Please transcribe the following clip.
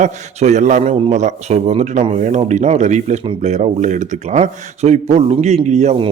So எல்லாமே உண்மைதான். So இப்போ வந்துட்டு நம்ம வேணும் அப்படின்னா ஒரு ரீப்ளேஸ்மெண்ட் பிளேயராக உள்ளே எடுத்துக்கலாம். ஸோ இப்போ லுங்கி இங்கிடியை அவங்க